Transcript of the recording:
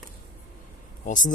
Aslında.